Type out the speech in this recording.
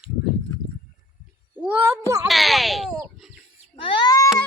ও বাবা।